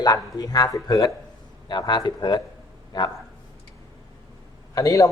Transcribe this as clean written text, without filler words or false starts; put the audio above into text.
run ที่ 50 เฮิรตซ์นะครับ 50 เฮิรตซ์นะครับ คราวนี้เรา